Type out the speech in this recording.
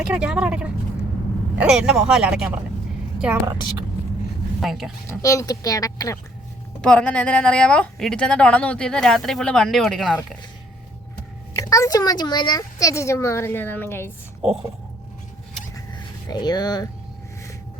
അടയ്ക്കണ camera അടയ്ക്കണം. അതെ, എന്റെ മുഖമല്ല അടയ്ക്കാൻ പറഞ്ഞു. ക്യാമറ വാങ്ങിക്കാം. എനിക്ക് കിടക്കണം. ഇപ്പൊ ഉറങ്ങുന്ന എന്തിനാണെന്നറിയാമോ? വീട്ടിൽ ചെന്നിട്ട് ഉണർന്നു കുത്തിയിരുന്ന് രാത്രി ഫുള്ള് വണ്ടി ഓടിക്കണം അവർക്ക്. അത് ചുമ്മാ ചുമ്മാ ഞാൻ ചേച്ചി ചുമ്മാ പറഞ്ഞതാണ് കഴിച്ച്. ഓഹോ. അയ്യോ.